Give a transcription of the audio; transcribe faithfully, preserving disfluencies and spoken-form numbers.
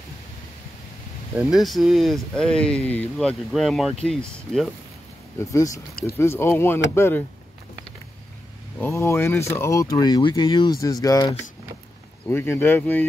And this is a, like a Grand Marquis. Yep. If it's if it's oh one, the better. Oh, and it's an oh three. We can use this, guys. We can definitely